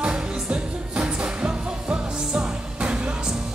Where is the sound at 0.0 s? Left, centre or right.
Right.